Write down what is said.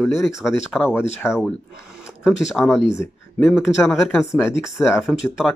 Lyrics غادي تقرا وغادي تحاول، فهمتي، ت analyser. Mais ما كنت أنا غير كنسمع ديك الساعة، فهمتي، ال track.